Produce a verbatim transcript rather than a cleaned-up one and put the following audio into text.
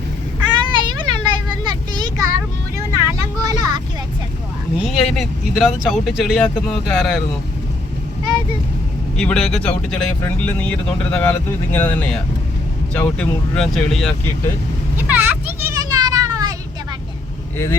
അല്ല, ഇവനുണ്ടോ? ഇവൻ തൊട്ട് ഈ കാർ മുഴുവൻ അലങ്കോലമാക്കി വെച്ചേക്കുവാ. നീ അതിന് ഇതിനകത്ത് ചവിട്ടി ചെളിയാക്കുന്നതൊക്കെ ആരായിരുന്നു? ഏത്? ഇവിടെയൊക്കെ ചവിട്ടി ചെളിയാ. ഫ്രണ്ടിൽ നീ ഇരുന്നോണ്ടിരുന്ന കാലത്തും ഇതിങ്ങനെ തന്നെയാ, ചവിട്ടി മുഴുവൻ ചെളിയാക്കിയിട്ട്. ഈ പ്ലാസ്റ്റിക് ഒക്കെ ഞാനാണോ വാരിട്ടെ പണ്ട്? ഏത്?